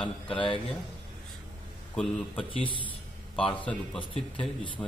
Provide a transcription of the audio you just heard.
कराया गया। कुल 25 पार्षद उपस्थित थे, जिसमें।